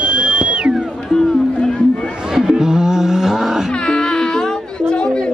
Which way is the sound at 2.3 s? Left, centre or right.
Centre.